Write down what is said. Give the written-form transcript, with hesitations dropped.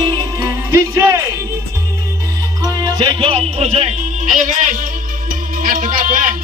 DJ Jenggot Project. Ayo guys, ngadeg kabeh.